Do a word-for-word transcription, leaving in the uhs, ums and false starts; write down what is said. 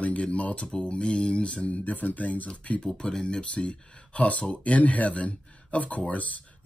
Been getting multiple memes and different things of people putting Nipsey Hussle in heaven, of course.